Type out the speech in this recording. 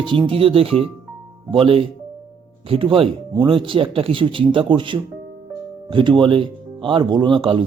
চিন্তিত দেখে বলে, ঘেটু ভাই, মনে হচ্ছে একটা কিছু চিন্তা করছো। ঘেটু বলে, আর বলো না কালু।